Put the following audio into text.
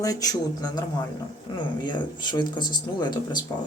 чутно, нормально. Ну, я швидко заснула, я добре спала.